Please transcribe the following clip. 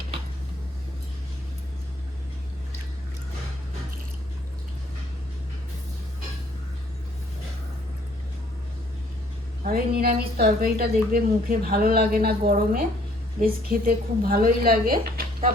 আর এই নিরামিষ তরকারিটা দেখবে মুখে ভালো লাগে না গরমে, বেশ খেতে খুব ভালোই লাগে। তা।